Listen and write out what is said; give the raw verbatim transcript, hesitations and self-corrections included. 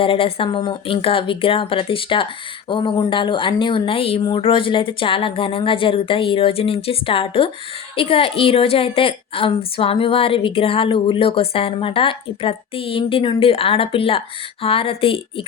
గరుడ స్తంభము, ఇంకా విగ్రహ ప్రతిష్ట, హోమగుండాలు అన్నీ ఉన్నాయి. ఈ మూడు రోజులు అయితే చాలా ఘనంగా జరుగుతాయి. ఈ రోజు నుంచి స్టార్ట్. ఇక ఈ రోజు అయితే స్వామివారి విగ్రహాలు ఊళ్ళోకి వస్తాయన్నమాట. ప్రతి ఇంటి నుండి ఆడపిల్ల హారతి.